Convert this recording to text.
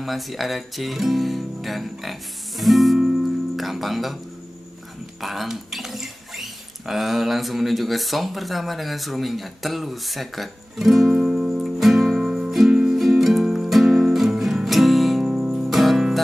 Masih ada C dan F. Gampang toh? Gampang. Langsung menuju ke song pertama dengan strummingnya 3 second. Di kota.